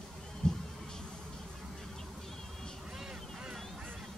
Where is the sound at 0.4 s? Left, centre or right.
Centre.